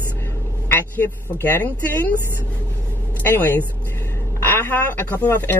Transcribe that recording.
I keep forgetting things. Anyways, I have a couple of